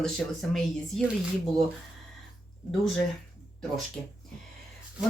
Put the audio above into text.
Лишилося, ми її з'їли, її було дуже трошки.